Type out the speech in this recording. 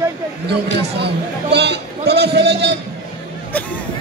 Njom ne saabu. Ba bala fele jang.